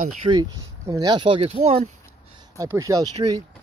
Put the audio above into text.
On the street, and when the asphalt gets warm, I push it out of the street.